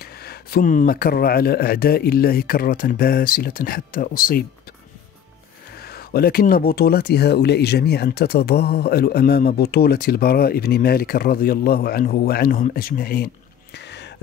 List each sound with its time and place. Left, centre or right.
0.0 s speech: left
5.8 s speech: left
13.7 s a sound: left